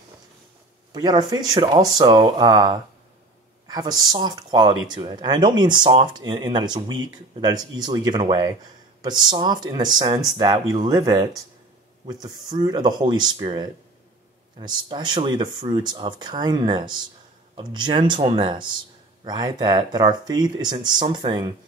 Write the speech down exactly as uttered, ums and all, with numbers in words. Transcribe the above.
But yet our faith should also uh, have a soft quality to it. And I don't mean soft in, in that it's weak or that it's easily given away, but soft in the sense that we live it with the fruit of the Holy Spirit, and especially the fruits of kindness, of gentleness, right? That, that our faith isn't something